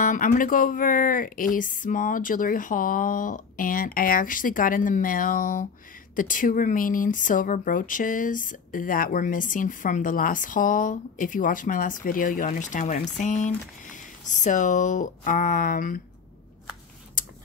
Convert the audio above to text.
I'm going to go over a small jewelry haul, and I actually got in the mail the two remaining silver brooches that were missing from the last haul. If you watched my last video, you understand what I'm saying. So,